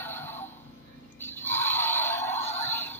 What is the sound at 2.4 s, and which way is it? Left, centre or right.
Synthetic singing, left.